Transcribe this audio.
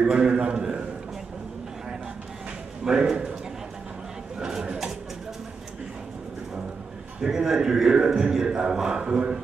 Bao nhiêu năm rồi? Mấy? Thế cái này chủ yếu là thanh nhiệt tả hỏa thôi.